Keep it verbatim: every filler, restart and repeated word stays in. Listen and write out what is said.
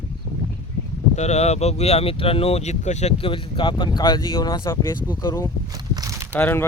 तर अ, बघूया मित्रांनो, जितकं शक्य होईल तितकं आपण काळजी घेऊन असा रेस्क्यू करू, कारण.